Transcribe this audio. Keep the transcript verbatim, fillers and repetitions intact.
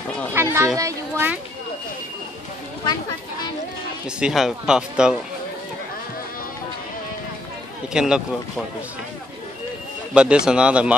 Ten dollar you want? One for ten. You see how it puffed out? You can look real close. But there's another.